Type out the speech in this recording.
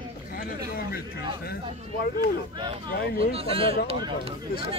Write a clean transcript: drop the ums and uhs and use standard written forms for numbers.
Hat er Tor mitgekriegt, ne? 2-0. 2-0 von der Anfang.